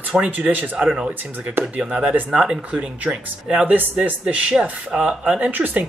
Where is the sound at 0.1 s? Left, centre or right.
Right.